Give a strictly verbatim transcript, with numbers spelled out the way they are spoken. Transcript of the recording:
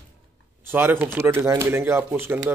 सारे खूबसूरत डिज़ाइन मिलेंगे आपको उसके अंदर।